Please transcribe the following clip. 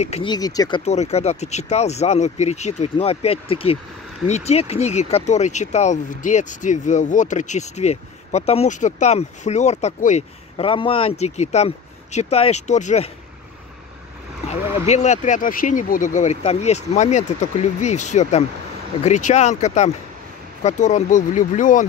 Книги те, которые когда ты читал, заново перечитывать, но опять-таки не те книги, которые читал в детстве, в отрочестве, потому что там флер такой романтики, там читаешь тот же «Белый отряд», вообще не буду говорить, там есть моменты только любви и все, там гречанка там, в которую он был влюблен.